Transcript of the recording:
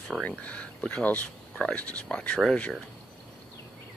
Because Christ is my treasure.